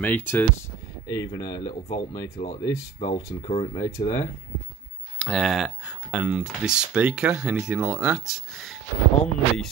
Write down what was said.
Meters, even a little voltmeter like this, volt and current meter there, and this speaker, anything like that. On the